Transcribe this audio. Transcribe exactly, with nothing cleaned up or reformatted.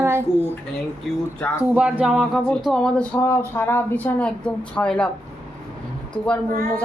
Thank you. চা। তুবার জামা কাপড় তো আমাদের সব সারা বিছানা একদম ছয় লাখ। তুবার মোমো।